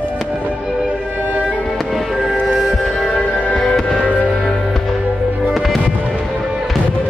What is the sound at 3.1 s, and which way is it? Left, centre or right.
Music, centre.